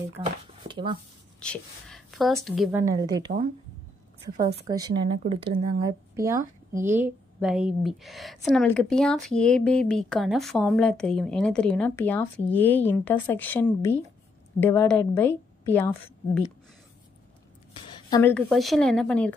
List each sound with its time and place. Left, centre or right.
0.7 s speech: centre
1.4 s a woman's voice: centre
3.3 s speech: right
4.6 s a woman's voice: centre
17.9 s a sound: centre
18.3 s a woman's voice: centre